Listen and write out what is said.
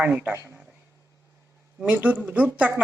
पाणी टाकणार आहे. मी दूध टाकणार.